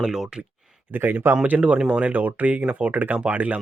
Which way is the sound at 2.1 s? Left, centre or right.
Right.